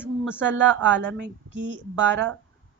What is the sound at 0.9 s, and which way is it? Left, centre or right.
Speech, right.